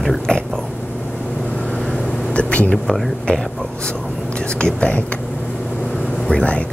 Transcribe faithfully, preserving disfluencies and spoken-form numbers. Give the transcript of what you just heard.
Butter apple. The peanut butter apple. So just get back, relax.